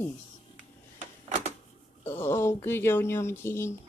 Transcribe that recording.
Oh, good old Norma Jean.